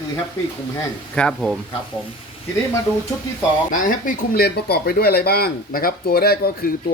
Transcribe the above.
คือแฮปปี้คุมแห้ง ครับผม ครับผม ทีนี้มาดูชุดที่2นะแฮปปี้คุมเลนประกอบไปด้วยอะไรบ้างนะครับ ตัวแรกก็คือตัว